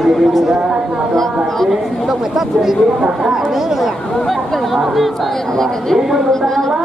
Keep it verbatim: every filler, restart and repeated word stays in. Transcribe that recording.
Ini.